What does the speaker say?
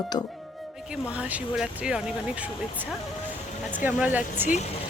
সবাইকে মহাশিবরাত্রির অনেক অনেক শুভেচ্ছা। আজকে আমরা যাচ্ছি।